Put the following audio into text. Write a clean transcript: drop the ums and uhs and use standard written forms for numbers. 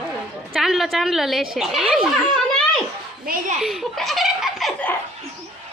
ચાંદલો ચાંદલો લેશે. બે જાય.